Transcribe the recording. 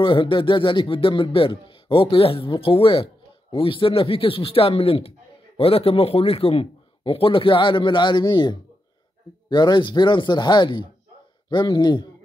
داز عليك بالدم البارد، هو يحجز بالقوات ويستنى فيك إيش باش تعمل انت. وهذاك ما نقول لكم ونقول لك يا عالم العالمين، يا رئيس فرنسا الحالي، فهمتني؟